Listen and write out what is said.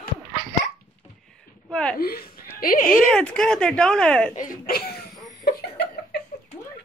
What? Eat it. It's good. They're donuts.